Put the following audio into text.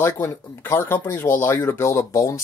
Like when car companies will allow you to build a bone